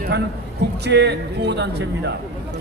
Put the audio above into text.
한 국제구호단체입니다.